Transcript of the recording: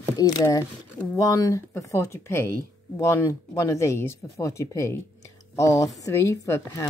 Either one for 40p, one of these for 40p, or three for